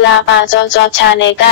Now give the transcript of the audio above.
လာပါစောစော channel က။